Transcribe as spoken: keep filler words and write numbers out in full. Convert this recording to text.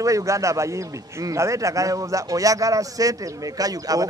Uganda abayimbi nga beetaaga, oyagala sente mmeka?